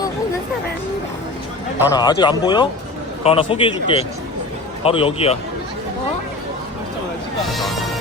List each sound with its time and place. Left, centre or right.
1.9 s speech: centre
7.5 s music: centre